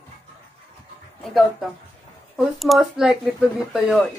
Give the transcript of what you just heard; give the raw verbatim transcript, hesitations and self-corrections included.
Ikaw to. Who's most likely to be toyo?